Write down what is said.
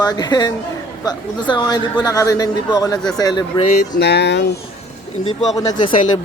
Again, kung sa mga hindi po nakarinig, hindi po ako nagse-celebrate.